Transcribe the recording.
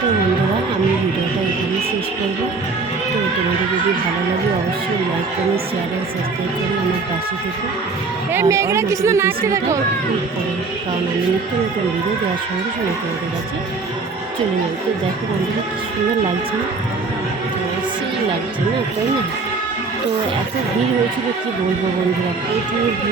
তো বন্ধুরা, আমি ভিডিওটা এখানেই শেষ করব। তো তোমাদের যদি ভালো লাগে অবশ্যই like, comment, share and subscribe করে আমার পাশে থেকো। এই মেয়েগুলো কি সুন্দর নাচছে দেখো। ক্লিক করো, কারণ আমি নিত্য নতুন ভিডিও দেওয়ার সঙ্গে সঙ্গে তোমাদের কাছে চলে যাবে। তো দেখো বন্ধুরা, কি সুন্দর লাগছে না? তো সেই লাগছে না, তাই না? তো এত ভিড় হয়েছিল কি বলবো বন্ধুরা, প্রচুর ভিড়।